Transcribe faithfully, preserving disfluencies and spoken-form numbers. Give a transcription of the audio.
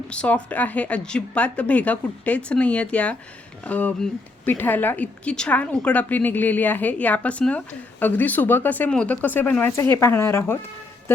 Soft आहे, अजिबात भेगा कुठेच नाही आहेत या पिठाला. इतकी छान उकड आपली निघलेली आहे. यापासनं अगदी सुबक असे मोदक कसे बनवायचे हे पाहणार आहोत. तर.